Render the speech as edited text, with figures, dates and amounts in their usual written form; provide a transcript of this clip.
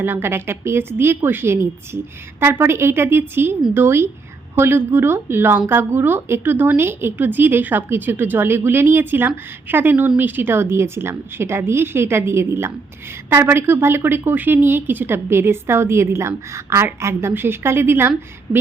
লঙ্কার একটা পেস্ট দিয়ে কষিয়ে নিচ্ছি। তারপরে এইটা দিচ্ছি দই, হলুদ গুঁড়ো, লঙ্কা গুঁড়ো, একটু ধনে, একটু জিরে, সব কিছু একটু জলে গুলে নিয়েছিলাম, সাথে নুন মিষ্টিটাও দিয়েছিলাম, সেটা দিয়ে সেইটা দিয়ে দিলাম। তারপরে খুব ভালো করে কষিয়ে নিয়ে কিছুটা বেরেস্তাও দিয়ে দিলাম। আর একদম শেষকালে দিলাম।